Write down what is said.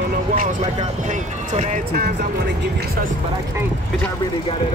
On the walls like I paint. Told her at times I wanna give you trust, but I can't. Bitch, I really got it.